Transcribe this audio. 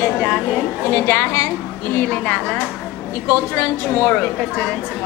Inandahan. I lina'la'. I kutturan Chamoru. I kutturan Chamoru.